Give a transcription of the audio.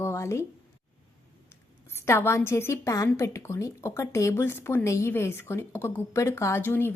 Stove on చేసి pan పెట్టుకొని ఒక టేబుల్ స్పూన్ నెయ్యి వేసుకొని ఒక గుప్పెడు కాజుని.